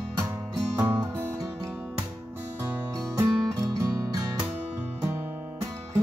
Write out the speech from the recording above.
(no speech)